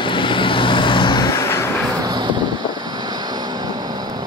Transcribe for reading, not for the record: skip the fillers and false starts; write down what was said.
(no speech)